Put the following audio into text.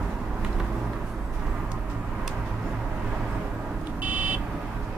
(no speech)